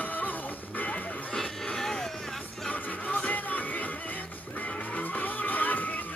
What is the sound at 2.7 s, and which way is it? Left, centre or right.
Music, left.